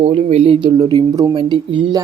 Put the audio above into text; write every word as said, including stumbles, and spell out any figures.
പോലും വലിയ രീതിയിലുള്ളൊരു ഇമ്പ്രൂവ്മെൻറ്റ് ഇല്ല.